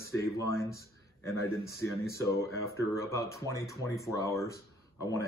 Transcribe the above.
Stave lines, and I didn't see any. So after about 20, 24 hours, I went